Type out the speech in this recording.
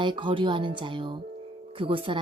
거류하는 자요 그곳 사람.